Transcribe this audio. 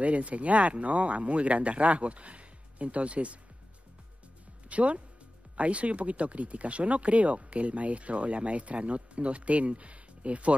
Enseñar, ¿no? A muy grandes rasgos. Entonces, yo ahí soy un poquito crítica. Yo no creo que el maestro o la maestra no estén